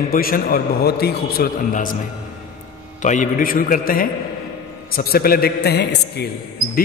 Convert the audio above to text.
Composition और बहुत ही खूबसूरत अंदाज में। तो आइए वीडियो शुरू करते हैं। सबसे पहले देखते हैं स्केल। डी।